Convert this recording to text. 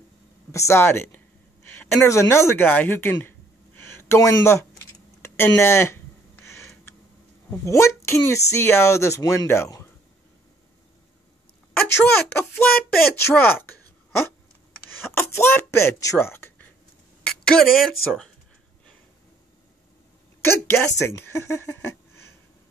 beside it. And there's another guy who can go in the... And what can you see out of this window? A truck! A flatbed truck! Huh? A flatbed truck! Good answer. Good guessing.